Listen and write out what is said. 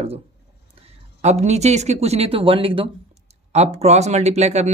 दो। अब नीचे इसके कुछ नहीं तो 1 लिख दो। अब क्रॉस मल्टीप्लाई करने।